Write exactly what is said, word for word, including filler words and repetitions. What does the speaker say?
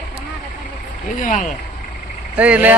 ए, लय.